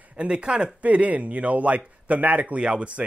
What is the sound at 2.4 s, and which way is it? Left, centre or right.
Speech, right.